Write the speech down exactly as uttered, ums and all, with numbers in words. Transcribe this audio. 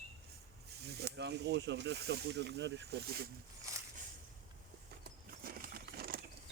Das ist ein groß, aber das ist kaputt, ne, das ist kaputt.